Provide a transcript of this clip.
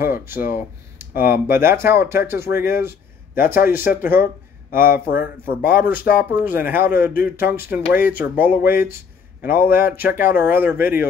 Hook. So, but that's how a Texas rig is. That's how you set the hook. For bobber stoppers and how to do tungsten weights or bullet weights and all that, check out our other videos.